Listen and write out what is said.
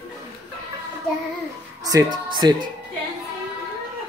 Sit, sit.